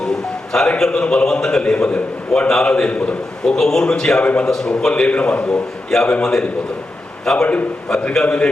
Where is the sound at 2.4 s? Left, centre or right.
Centre.